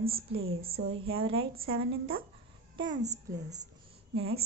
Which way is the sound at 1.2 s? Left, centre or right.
Centre.